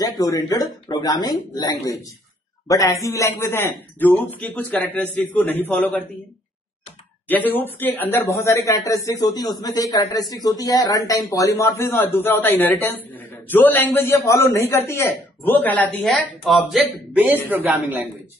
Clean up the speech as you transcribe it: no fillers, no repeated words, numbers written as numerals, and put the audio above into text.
Object oriented programming language. But ऐसी भी language हैं जो ऊप्स की कुछ कैरेक्टरिस्टिक्स को नहीं फॉलो करती है। जैसे ऊप्स के अंदर बहुत सारे कैरेक्टरिस्टिक्स होती है, उसमें से एक कैरेक्टरिस्टिक्स होती है run time polymorphism और दूसरा होता है इनहेरिटेंस। जो लैंग्वेज ये फॉलो नहीं करती है वो कहलाती है object based programming language.